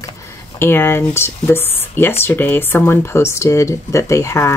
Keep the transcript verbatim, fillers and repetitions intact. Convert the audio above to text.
And this yesterday, someone posted that they had